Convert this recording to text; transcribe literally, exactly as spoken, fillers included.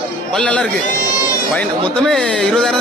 பல் நல்லா இருக்கு. பையன் மொத்தமே இருபதாயிரம்.